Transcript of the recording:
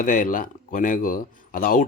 ಇಲ್ಲ. ಕೊನೆಗೂ ಅದು ಔಟ್.